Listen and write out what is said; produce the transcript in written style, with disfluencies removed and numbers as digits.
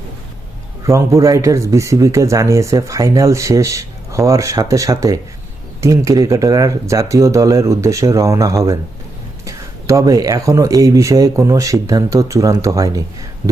Rangpur Riders বিসিবিকে জানিয়েছে, final শেষ হওয়ার সাথে সাথে তিন ক্রিকেটার জাতীয় দলের উদ্দেশ্যে রওনা হবেন। তবে এখনও এই বিষয়ে কোনো সিদ্ধান্ত চূড়ান্ত হয়নি।